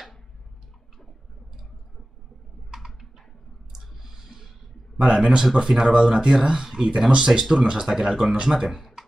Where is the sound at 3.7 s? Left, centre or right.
Centre.